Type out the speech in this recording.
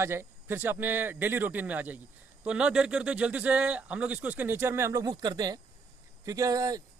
आ जाए, फिर से अपने डेली रूटीन में आ जाएगी। तो न देर करते जल्दी से हम लोग इसको इसके नेचर में हम लोग मुक्त करते हैं, क्योंकि।